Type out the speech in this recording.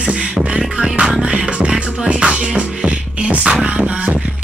Better call your mama, have her pack up all your shit. It's drama.